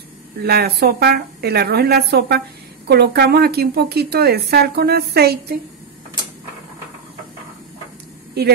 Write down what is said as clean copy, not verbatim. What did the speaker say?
La sopa, el arroz en la sopa. Colocamos aquí un poquito de sal con aceite y le